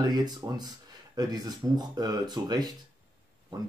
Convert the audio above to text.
Jetzt uns dieses Buch zurecht. Und